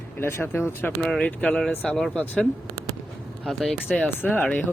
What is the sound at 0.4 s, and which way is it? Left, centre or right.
Speech, left.